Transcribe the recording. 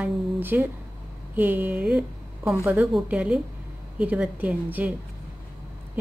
5, 7, 9 കൂട്ടിയാൽ 25.